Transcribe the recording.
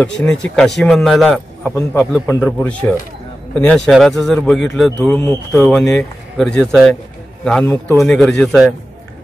दक्षिणेची काशी म्हणायला आपण आपलं पंढरपूर शहर, पण या शहराचं जर बघितलं, धूळमुक्त होणे गरजेचं आहे, घाणमुक्त होणे गरजेचं आहे.